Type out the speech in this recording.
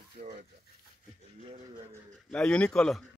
Pure water. It's very, very Na unique color.